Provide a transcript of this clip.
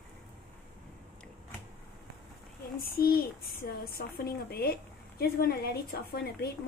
You can see it's softening a bit. Just gonna let it soften a bit.